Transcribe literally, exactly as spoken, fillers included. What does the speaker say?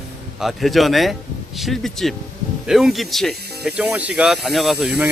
아, 대전의 실비집 매운 김치 백종원 씨가 다녀가서 유명해.